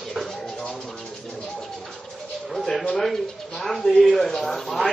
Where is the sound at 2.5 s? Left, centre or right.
Left.